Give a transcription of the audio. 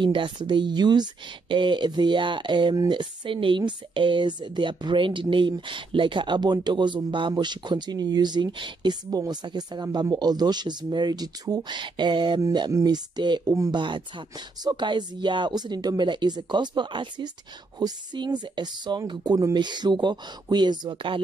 Industry, they use their surnames as their brand name, like aboNtokozo Mbambo. She continued using isibongo sakhe sakaMbambo, although she's married to Mr. Umbatha. So guys, yeah, uSindi Ntombela is a gospel artist who sings a song, Kunomehluko, kuyezwakala.